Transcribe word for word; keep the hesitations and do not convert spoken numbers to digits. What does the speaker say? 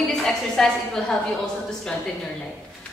This exercise, it will help you also to strengthen your leg.